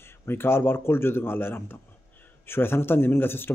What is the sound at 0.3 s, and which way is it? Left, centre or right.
Speech, left.